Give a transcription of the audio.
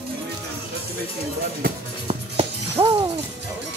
Oh.